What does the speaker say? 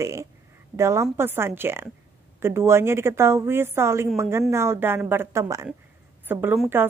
Dalam pesan Jen, keduanya diketahui saling mengenal dan berteman sebelum kasus.